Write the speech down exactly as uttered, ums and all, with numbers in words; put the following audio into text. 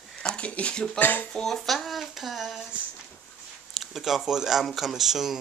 I can eat about four or five pies. Look out for his album coming soon.